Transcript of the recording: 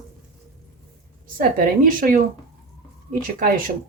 Все перемішую і чекаю, щоб